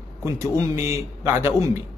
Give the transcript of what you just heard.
كنت أمي بعد أمي.